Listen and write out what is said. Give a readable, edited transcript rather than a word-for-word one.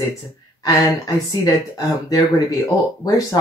And I see that they're going to be, oh, we're sorry.